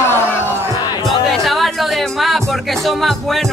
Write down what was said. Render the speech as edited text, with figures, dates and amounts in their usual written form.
¿Dónde estaban los demás? Porque son más buenos.